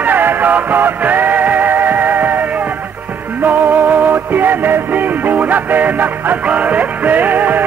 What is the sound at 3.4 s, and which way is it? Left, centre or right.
Music, right.